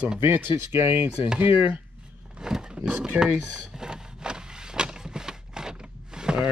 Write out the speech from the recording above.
Some vintage games in here. This case. All